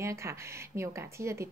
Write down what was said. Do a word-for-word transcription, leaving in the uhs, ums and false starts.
ค่ะ มีโอกาสที่จะติด